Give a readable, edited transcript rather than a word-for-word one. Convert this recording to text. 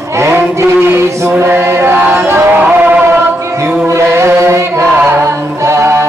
E 'ntisu le ranocchiule cantare.